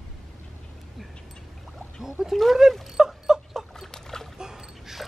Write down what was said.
Oh, it's a northern.